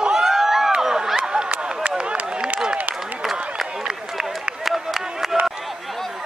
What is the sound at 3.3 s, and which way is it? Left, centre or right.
Run, centre.